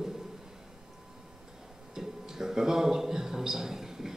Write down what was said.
Hello? I'm sorry.